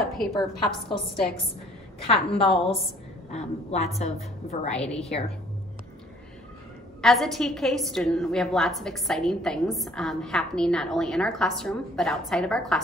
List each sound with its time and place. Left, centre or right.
0.0 s a sound: centre
0.6 s a woman's voice: centre
2.5 s a woman's voice: centre
4.7 s a woman's voice: centre
7.0 s a woman's voice: centre